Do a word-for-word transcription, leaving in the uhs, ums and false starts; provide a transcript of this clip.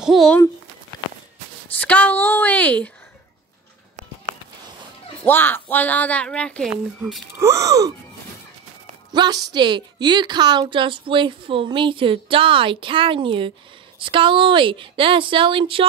Home. Skarloey! What was all that wrecking? Rusty, you can't just wait for me to die, can you? Skarloey, they're selling chocolate.